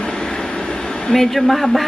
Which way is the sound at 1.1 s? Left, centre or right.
Centre.